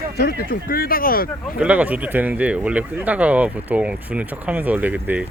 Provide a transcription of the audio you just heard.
저럴 때 좀 끌다가. 끌다가 줘도 되는데 원래 끌다가 보통 주는 척하면서 원래 근데.